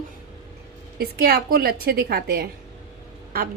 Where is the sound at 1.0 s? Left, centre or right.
Right.